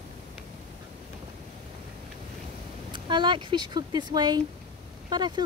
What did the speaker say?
I like fish cooked this way, but I feel